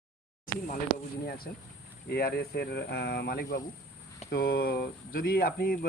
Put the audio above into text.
মালিকবাবু যিনি আছেন, ARS এর মালিকবাবু, তো যদি আপনি